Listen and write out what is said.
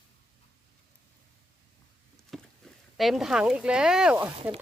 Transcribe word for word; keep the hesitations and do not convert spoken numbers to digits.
เต็มถังอีกแล้วเต็ม